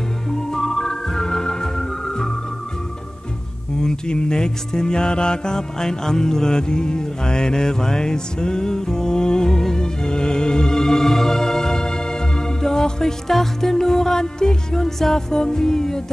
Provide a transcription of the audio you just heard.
Und im nächsten Jahr, da gab ein anderer dir eine weiße Rose. Doch ich dachte nur an dich und sah vor mir.